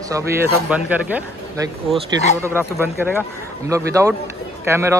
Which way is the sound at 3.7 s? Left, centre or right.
Centre.